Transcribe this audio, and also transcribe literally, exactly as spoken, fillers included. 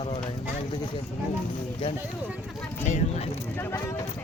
Mga ibig siya dyan. Kaya nga.